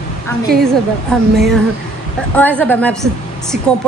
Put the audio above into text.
Amém. Que Isabela? Amém. Ó, Isabela, mas você se comportar.